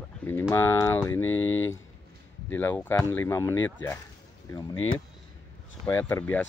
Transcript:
Minimal ini dilakukan 5 menit ya, 5 menit supaya terbiasa.